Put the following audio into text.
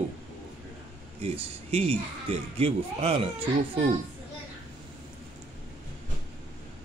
Is he that giveth honor to a fool.